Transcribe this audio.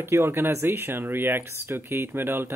Organization reacts to Kate Middleton.